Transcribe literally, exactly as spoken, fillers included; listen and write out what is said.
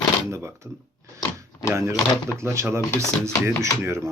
Ben de baktım. Yani rahatlıkla çalabilirsiniz diye düşünüyorum.